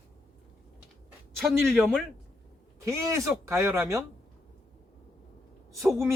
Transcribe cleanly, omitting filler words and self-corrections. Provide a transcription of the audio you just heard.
천일염을 계속 가열하면 소금이